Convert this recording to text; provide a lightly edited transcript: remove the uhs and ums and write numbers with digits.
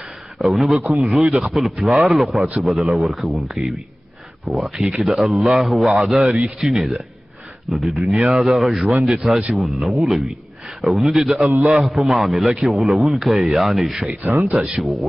او نه به کوم زوی د خپل پلار لخوا څه بدله ورکوونکی وي. په واقع کې د الله وعده ریښتینې ده. نو د دنیا دغه ژوند تاسو نه غولوي او نه د الله په معامله کې غولونکی یعنی شیطان تاسو.